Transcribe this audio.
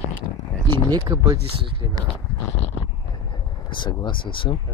И нека бъде светлина. Съгласен съм.